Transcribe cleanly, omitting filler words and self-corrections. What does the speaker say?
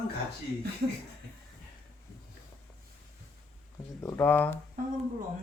가지. 같이 놀아. 현금 별로.